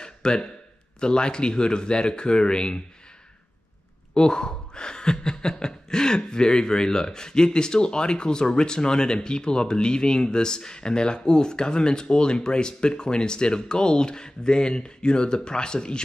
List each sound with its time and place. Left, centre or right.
0.0 s a sound: left
1.0 s speech: left
4.1 s speech: left